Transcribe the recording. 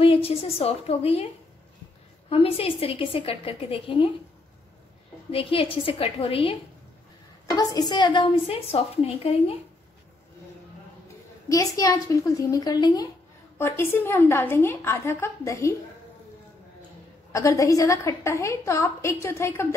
ये अच्छे से सॉफ्ट हो गई है। हम इसे इस तरीके से कट करके देखेंगे। देखिए अच्छे से कट हो रही है। तो बस इससे ज़्यादा हम इसे सॉफ्ट नहीं करेंगे। गैस की आंच बिल्कुल धीमी कर लेंगे और इसी में हम डाल देंगे आधा कप दही। अगर दही ज़्यादा खट्टा है तो आप 1/4 कप।